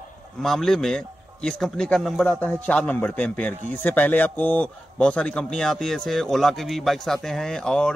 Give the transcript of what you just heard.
मामले में इस कंपनी का नंबर आता है 4 नंबर पे एम्पेयर की। इससे पहले आपको बहुत सारी कंपनियां आती है, जैसे ओला के भी बाइक्स आते हैं और।